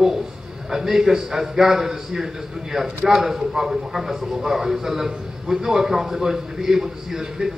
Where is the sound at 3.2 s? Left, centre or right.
Centre.